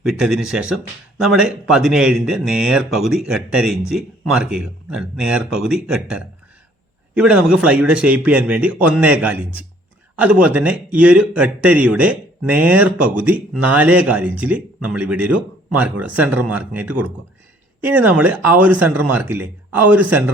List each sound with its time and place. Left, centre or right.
0.0 s a man's voice: centre